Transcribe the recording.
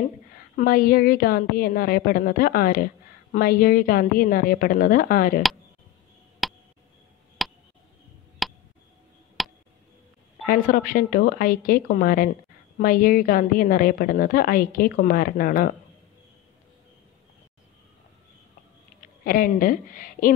Mayyazhi Gandhi എന്നറിയപ്പെടുന്നത് ആര്? മയ്യഴി ഗാന്ധി എന്നറിയപ്പെടുന്നത് ആര്? Answer option 2 I K Kumaran. Mayyazhi Gandhi എന്നറിയപ്പെടുന്നത് I K കുമാരനാണ്. 2.